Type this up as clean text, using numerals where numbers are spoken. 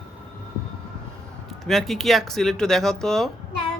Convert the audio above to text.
তুমি আর কি কি আঁকছিলে একটু দেখাও তো। দাঁড়াও।